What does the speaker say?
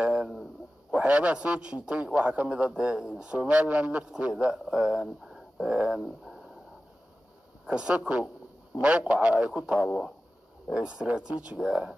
Waxyaabaha soo jiitay waxaa ka mid a dee Somaliland lafteeda kasako mawqaca ay ku taallo ee istaraatiijiga ah.